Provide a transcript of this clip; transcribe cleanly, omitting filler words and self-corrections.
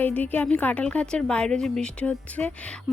এইদিকে আমি কাঁঠাল খাচ্ছি, বাইরে যে বৃষ্টি হচ্ছে।